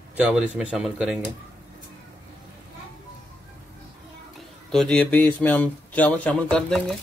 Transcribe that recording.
चावल इसमें शामिल करेंगे। तो जी अभी इसमें हम चावल शामिल कर देंगे।